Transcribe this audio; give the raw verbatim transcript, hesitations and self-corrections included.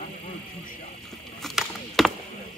I throw two shots.